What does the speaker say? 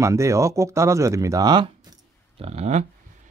안 돼요. 꼭 따라줘야 됩니다. 자.